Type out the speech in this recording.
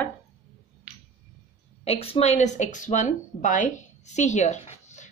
X minus x1 by, see here,